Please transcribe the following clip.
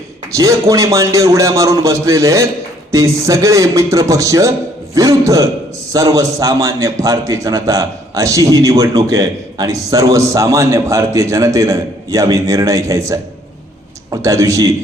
जे कोणी मांडीवर उड्या मारून बसलेले आहेत ते सगळे मित्रपक्ष विरुद्ध सर्वसामान्य भारतीय जनता, अशी ही निवडणूक आहे आणि सर्वसामान्य भारतीय जनतेनं यावेळी निर्णय घ्यायचा आहे. त्या दिवशी.